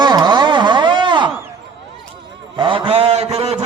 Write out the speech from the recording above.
ఆహా.